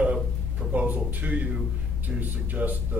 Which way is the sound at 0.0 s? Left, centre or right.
Right.